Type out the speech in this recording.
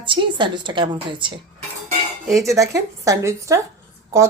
স্যান্ডউইচটা কেমন হয়েছে। এই যে দেখেন স্যান্ডউইচটা কত।